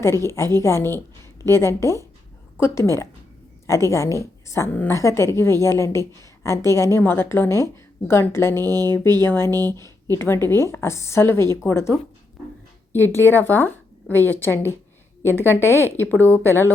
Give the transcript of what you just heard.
తరిగి అవి కానీ, లేదంటే కొత్తిమీర అది కానీ సన్నగా తరిగి వేయాలండి. అంతేగాని మొదట్లోనే గంట్లని బియ్యం అని ఇటువంటివి అస్సలు వేయకూడదు. ఇడ్లీ రవ్వ వేయొచ్చండి. ఎందుకంటే ఇప్పుడు పిల్లలు.